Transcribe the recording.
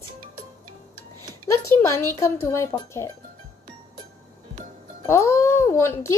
Lucky money come to my pocket. Oh, won't give.